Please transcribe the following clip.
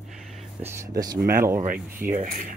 This metal right here.